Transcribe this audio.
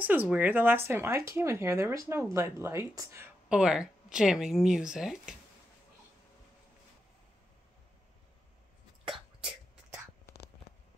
This is weird. The last time I came in here, there was no LED lights or jamming music. Go to the top.